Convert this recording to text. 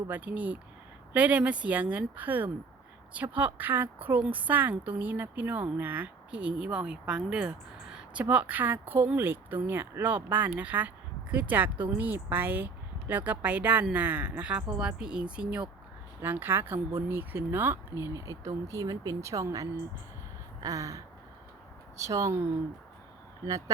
บัดที่นี่ เลยได้มาเสียเงินเพิ่ม เฉพาะค่าโครงสร้างตรงนี้นะพี่น้องนะ พี่อิงอีบอกให้ฟังเด้อ เฉพาะค่าโครงเหล็กตรงเนี้ยรอบบ้านนะคะ คือจากตรงนี้ไปแล้วก็ไปด้านหน้านะคะ เพราะว่าพี่อิงสิยกหลังคาข้างบนนี่ขึ้นเนาะเนี่ยไอ้ตรงที่มันเป็นช่องอัน ช่อง หน้า